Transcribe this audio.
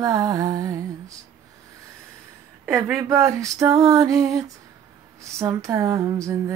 Lies. Everybody's done it sometimes in.